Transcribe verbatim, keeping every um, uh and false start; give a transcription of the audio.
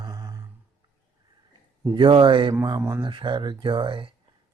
জয় মা মনসার জয়।